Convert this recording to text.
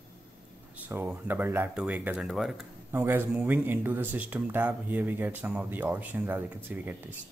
So double tap to wake doesn't work. Now guys, moving into the system tab, here we get some of the options. As you can see, we get this.